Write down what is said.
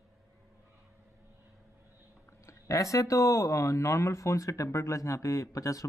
ऐसे तो normal phones के टेम्पर्ड ग्लास यहाँ पे 50